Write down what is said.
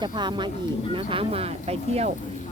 จะพามาอีกนะคะ มาไปเที่ยว